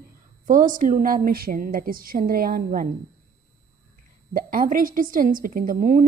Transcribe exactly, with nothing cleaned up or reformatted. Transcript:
First lunar mission, that is Chandrayaan one. The average distance between the moon